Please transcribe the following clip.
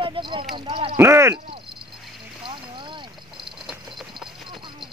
Lên.